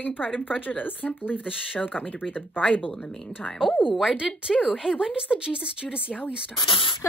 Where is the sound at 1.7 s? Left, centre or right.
Left.